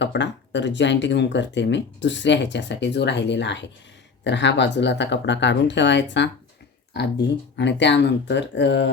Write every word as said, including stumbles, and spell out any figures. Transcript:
कपडा तर जॉईंट घेऊन करते मी दुसऱ्या ह्याच्यासाठी जो राहिलेला आहे. तर हा बाजूला आता कपडा काढून ठेवायचा आधी आणि त्यानंतर.